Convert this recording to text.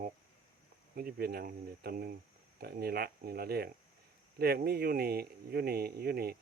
6 มันจะเป็นหยังนี่เด้ ตำหนึ่ง แต่นี่ละ นี่ละเลข เลขมีอยู่นี่ อยู่นี่ อยู่นี่